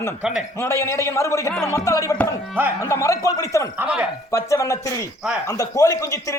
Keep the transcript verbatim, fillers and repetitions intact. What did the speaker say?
கண்ணன். மடையன் இடையன் மறுபடி கெட்டவன் மத்தால் அடிபட்டவன் அந்த மரக்கோல் பிடித்தவன் ஆமாங்க. பச்சை வண்ண திருவி ஆ. அந்த கோழி குஞ்சு திரு.